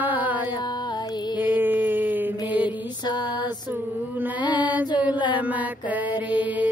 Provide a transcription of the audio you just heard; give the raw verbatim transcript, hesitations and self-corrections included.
आए, मेरी सासू ने जुल्म करे।